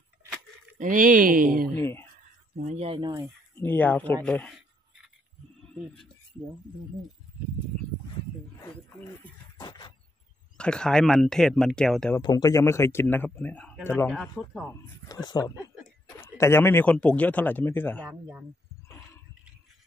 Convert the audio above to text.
นี่ โอ้โหนี่ หน่อยใหญ่หน่อย นี่ยาวสุดเลย เดี๋ยวดูนี่ คล้ายๆมันเทศมันแก้วแต่ว่าผมก็ยังไม่เคยกินนะครับเนี่ยจะลอง เอาทดสอบ ทดสอบ แต่ยังไม่มีคนปลูกเยอะเท่าไหร่จะไม่พี่สา ยัง